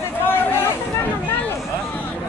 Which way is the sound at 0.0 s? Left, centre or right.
Left.